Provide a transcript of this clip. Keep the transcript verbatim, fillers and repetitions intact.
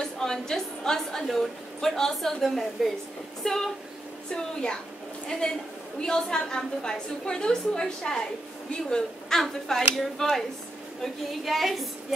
On just us alone, but also the members. So, so yeah. And then we also have Amplify. So for those who are shy, we will amplify your voice. Okay, guys?